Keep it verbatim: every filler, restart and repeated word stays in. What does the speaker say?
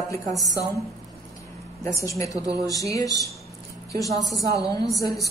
Aplicação dessas metodologias que os nossos alunos eles